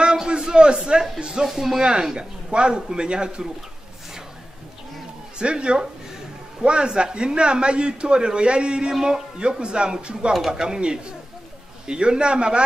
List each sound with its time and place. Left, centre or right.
0.0 s a sound: right
0.4 s a man's voice: right
2.1 s a man's voice: right
5.4 s a man's voice: right